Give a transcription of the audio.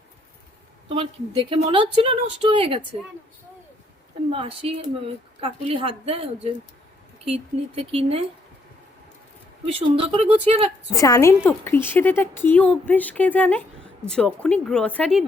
তোমার দেখে মনে হচ্ছিল নষ্ট হয়ে গেছে। মাসি কাকুলি হাত দেয়, ওই যে কিডনিতে কিনে তুমি সুন্দর করে গুছিয়ে রাখছো। জানেন তো ক্রিসের এটা কি অভ্যেস কে জানে, যখনই গ্রসারি।